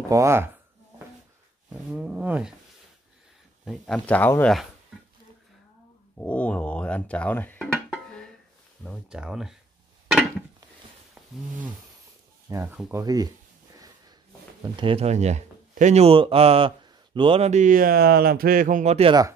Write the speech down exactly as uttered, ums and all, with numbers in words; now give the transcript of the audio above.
Có à? Ôi. Đấy, ăn cháo rồi à? Ôi ôi, ăn cháo này. Nấu cháo này. Uhm. Nhà không có cái gì. Vẫn thế thôi nhỉ. Thế nhù à, lúa nó đi làm thuê không có tiền à?